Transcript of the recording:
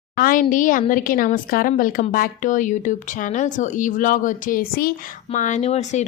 Hi అండి, అందరికీ నమస్కారం. Welcome back to our YouTube channel. So ఈ వ్లాగ్ వచ్చేసి మా యానివర్సరీ.